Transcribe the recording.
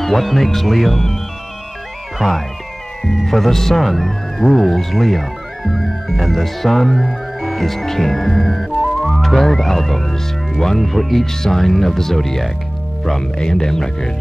What makes Leo? Pride. For the sun rules Leo, and the sun is king. 12 albums, one for each sign of the zodiac, from A&M Records.